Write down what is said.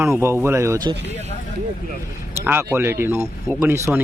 ભાવ બોલાયો છે આ ક્વોલિટીનો 1900.